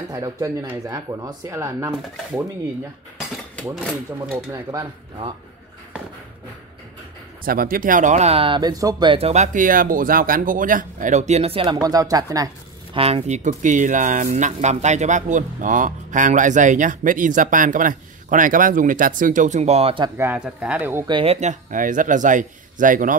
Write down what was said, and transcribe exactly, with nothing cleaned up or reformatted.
Thải độc chân như này giá của nó sẽ là năm bốn mươi nghìn nhá. bốn mươi nghìn cho một hộp như này các bác này. Đó. Sản phẩm tiếp theo đó là bên shop về cho bác cái bộ dao cán gỗ nhá. Đấy, đầu tiên nó sẽ là một con dao chặt như này. Hàng thì cực kỳ là nặng đầm tay cho bác luôn. Đó, hàng loại dày nhá, made in Japan các bác này. Con này các bác dùng để chặt xương trâu, xương bò, chặt gà, chặt cá đều ok hết nhá. Đấy, rất là dày, dày của nó.